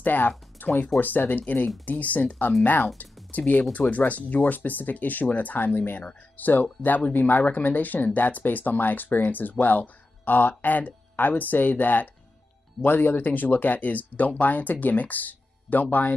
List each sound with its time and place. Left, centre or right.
0.0 s speech: left